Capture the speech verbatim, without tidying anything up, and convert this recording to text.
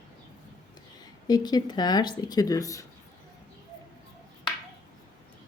iki ters, iki düz.